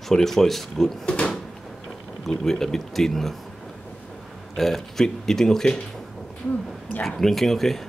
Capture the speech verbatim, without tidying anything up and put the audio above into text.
Forty-four is good. Good weight, a bit thin. Uh, fit eating okay? Mm, yeah. Drinking okay?